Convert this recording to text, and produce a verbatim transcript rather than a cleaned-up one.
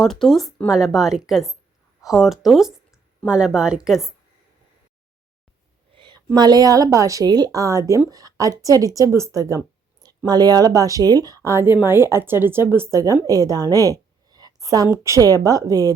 Hortus Malabaricus. Hortus Malabaricus. മലയാള ഭാഷയിൽ ആദ്യം അച്ചടിച്ച പുസ്തകം. മലയാള ഭാഷയിൽ ആദ്യമായി അച്ചടിച്ച പുസ്തകം ഏതാണ്? സംക്ഷേപ വേദം.